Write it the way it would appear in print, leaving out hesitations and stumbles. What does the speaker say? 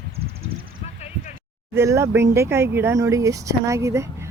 ಇದೆಲ್ಲ ಬೆಂಡೆಕಾಯಿ ಗಿಡ ನೋಡಿ ಎಷ್ಟು ಚೆನ್ನಾಗಿದೆ.